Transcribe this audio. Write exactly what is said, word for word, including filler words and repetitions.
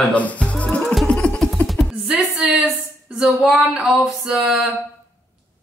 Dann. This is the one of the.